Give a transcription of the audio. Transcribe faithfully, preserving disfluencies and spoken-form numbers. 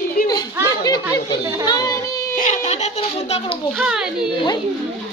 Honey.